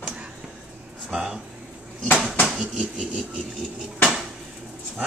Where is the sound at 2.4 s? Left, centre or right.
Centre.